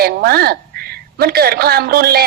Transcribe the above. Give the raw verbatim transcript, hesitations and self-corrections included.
งมาก มันเกิดความรุนแรง